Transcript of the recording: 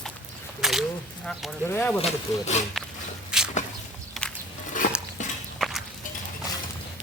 ได้อยู่ เดี๋ยวแล้วบ่ทันได้เปิดเลย